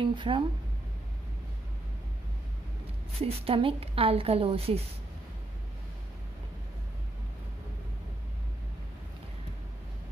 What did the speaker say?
From systemic alkalosis.